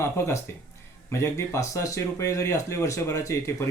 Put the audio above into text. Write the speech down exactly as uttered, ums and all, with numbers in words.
माफक असते. म्हणजे अगदी पाच सातशे रुपये जरी असले वर्षभराचे ते.